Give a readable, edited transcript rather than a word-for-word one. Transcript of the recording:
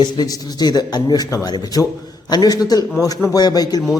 Case register ചെയ്ത് അന്വേഷണം ആരംഭിച്ചു. അന്വേഷണത്തിൽ മോഷണം പോയ ബൈക്കിൽ 3